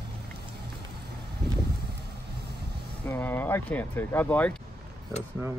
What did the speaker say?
So I can't take. I'd like. That's no.